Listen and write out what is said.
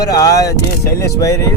આ જે શૈલેષભાઈ.